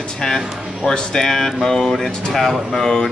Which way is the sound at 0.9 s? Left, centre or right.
Centre.